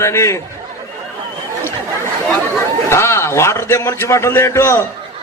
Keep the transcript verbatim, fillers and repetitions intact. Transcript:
అని ఆ వాటర్ తెమ్మని మాట ఏంటో.